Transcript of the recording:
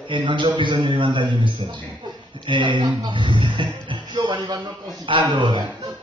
E non c'ho bisogno di mandargli messaggini. I giovani vanno così. Allora,